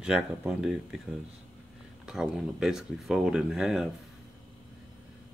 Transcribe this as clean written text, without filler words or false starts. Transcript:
Jack up under it because I want to basically fold it in half.